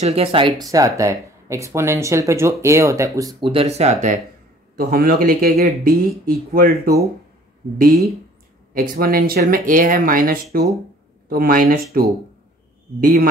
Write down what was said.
के साइड से आता है, एक्सपोनेंशियल पे जो a होता है उस उधर से आता है। तो हम लोग लिखेंगे d equal to d, exponential में a है -2 तो -2, d।